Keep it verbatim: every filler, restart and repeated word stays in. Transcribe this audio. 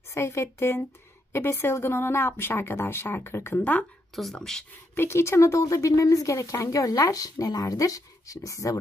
Seyfettin. Ebesi Ilgın onu ne yapmış arkadaşlar? Kırkında tuzlamış. Peki İç Anadolu'da bilmemiz gereken göller nelerdir? Şimdi size